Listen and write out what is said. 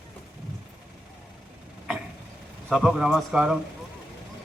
సభకు నమస్కారం.